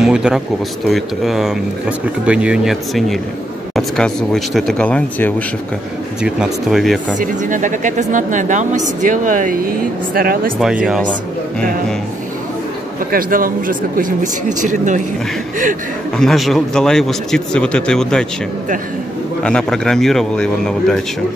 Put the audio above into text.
Думаю, дорогого стоит, во сколько бы они ее не оценили. Подсказывает, что это Голландия, вышивка 19 века. Середина, да, какая-то знатная дама сидела и старалась. Ваяла. Да. Угу. Пока ждала мужа с какой-нибудь очередной. Она ждала его с птицей вот этой удачи. Да. Она программировала его на удачу.